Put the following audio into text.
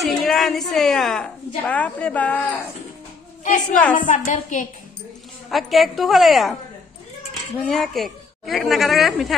চিংৰা আনিছে এয়া। বাপৰে বাপ। ক্ৰিছমাছ। বাৰ্থডেৰ কেক। আৰু কেকটো হ'ল এয়া, ধুনীয়া কেক। কেক নাকাটাকে মিঠাই।